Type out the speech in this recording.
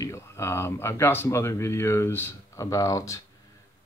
I've got some other videos about